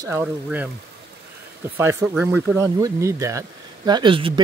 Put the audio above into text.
Outer rim, the 5-foot rim we put on, you wouldn't need that. That is